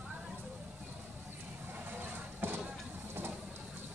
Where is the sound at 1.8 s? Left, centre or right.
Right.